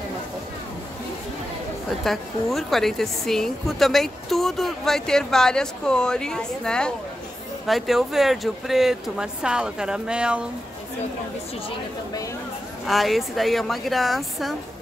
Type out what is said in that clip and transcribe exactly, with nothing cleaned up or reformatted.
Pantacourt, quarenta e cinco. Também tudo vai ter várias cores, várias né? Cores. Vai ter o verde, o preto, o marsala, o caramelo. Esse outro é um vestidinho também. Ah, esse daí é uma graça.